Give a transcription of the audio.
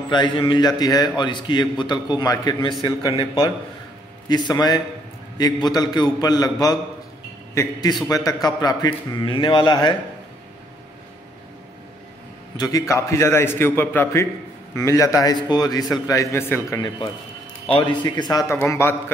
Price में मिल जाती है। और इसकी एक बोतल को मार्केट में सेल करने पर इस समय एक बोतल के ऊपर लगभग 31 रुपये तक का प्रॉफिट मिलने वाला है, जो कि काफ़ी ज़्यादा इसके ऊपर प्रॉफिट मिल जाता है इसको रीसेल प्राइस में सेल करने पर। और इसी के साथ अब हम बात